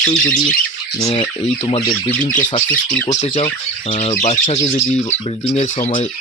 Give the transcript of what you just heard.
যদি এই তোমাদের ব্রিডিংকে সাকসেসফুল করতে চাও, বাচ্চাকে যদি ব্রিডিংয়ের সময়।